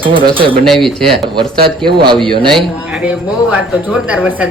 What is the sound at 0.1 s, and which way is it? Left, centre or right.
Speech, centre.